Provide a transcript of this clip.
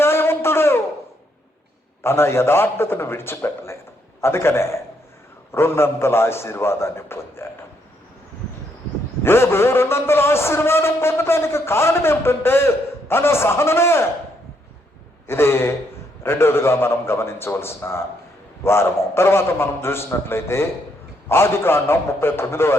న్యాయవంతుడు, తన యథార్థతను విడిచిపెట్టలేదు. అందుకనే రెండంతల ఆశీర్వాదాన్ని పొందాడు. యోబు రెండంతల ఆశీర్వాదం పొందటానికి కారణం ఏమిటంటే తన సహనమే. ఇది రెండవదిగా మనం గమనించవలసిన వారము. తర్వాత మనం చూసినట్లయితే ఆదికాండం 39వ.